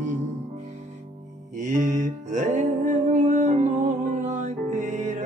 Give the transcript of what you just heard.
If there were more like Peter.